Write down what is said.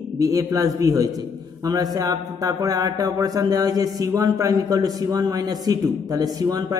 B, A plus B হয়েছে। আমরা তারপরে আরেকটা অপারেশন দেওয়া হয়েছে, C one prime equal to C one minus C two। তাহলে সি ওয়ান।